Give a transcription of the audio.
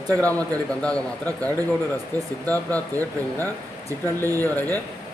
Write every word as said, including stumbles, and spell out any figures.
ಗ್ರಾಮ ಅಂತೇಳಿ ಬಂದಾಗ ಮಾತ್ರ ಕರಡಿಗೋಡು ರಸ್ತೆ ಸಿದ್ದಾಪುರ ಥಿಯೇಟ್ರಿಂದ ಚಿಕ್ಕನಹಳ್ಳಿಯವರೆಗೆ.